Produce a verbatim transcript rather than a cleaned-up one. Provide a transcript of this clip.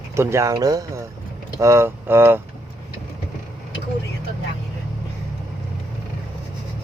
ต้นยางเด้อเออเออ คู่นี้ต้นยางอีกเลย.